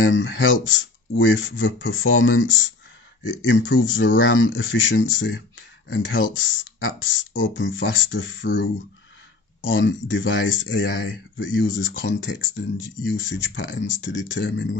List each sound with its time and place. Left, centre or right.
0.0 s speech: left